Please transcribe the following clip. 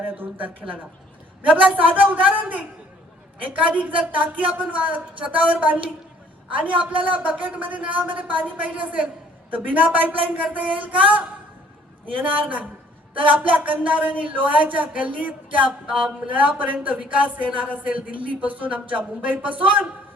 2 तारखेला लावा. मी आपल्याला साधं उदाहरण देईन. एखादी जर टाकी आपण छतावर बांधली आणि आपल्याला बकेटमध्ये, नळामध्ये पाणी पाहिजे असेल तर बिना पाईपलाईन करता येईल का? येणार नाही. तर आपल्या कंधार आणि लोह्याच्या गल्लीत त्या नळापर्यंत विकास येणार असेल, दिल्लीपासून, आमच्या मुंबईपासून.